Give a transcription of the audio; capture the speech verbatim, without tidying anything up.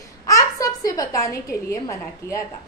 आप सबसे बताने के लिए मना किया था।